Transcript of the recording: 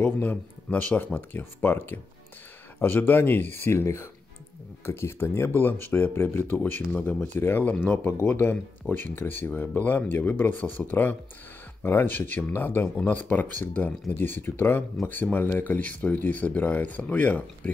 Ровно на шахматке в парке. Ожиданий сильных каких-то не было, что я приобрету очень много материала, но погода очень красивая была. Я выбрался с утра раньше, чем надо. У нас парк всегда на 10 утра, максимальное количество людей собирается. Но я